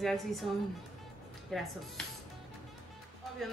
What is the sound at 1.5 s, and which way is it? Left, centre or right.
Speech, centre.